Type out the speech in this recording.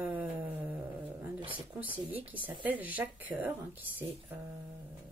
Un de ses conseillers qui s'appelle Jacques Coeur, hein, qui s'est